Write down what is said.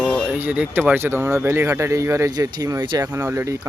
তো এই যে দেখতে পারছো তোমরা বেলেঘাটার এইবারে যে থিম হয়েছে, এখন অলরেডি।